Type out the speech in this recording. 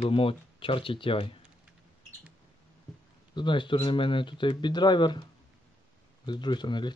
Мого Charge TI. З одної сторони в мене тут і драйвер, з другої сторони.